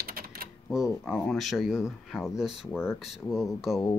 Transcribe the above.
Well, I want to show you how this works. We'll go